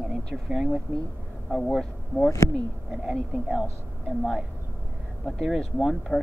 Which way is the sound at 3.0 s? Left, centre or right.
Centre.